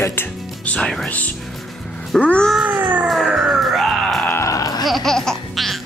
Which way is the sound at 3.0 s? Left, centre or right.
Centre.